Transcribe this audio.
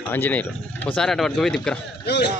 ఆంజనేయులు. ఒకసారి అటు పట్టుకుపోయి తిప్పుకురా.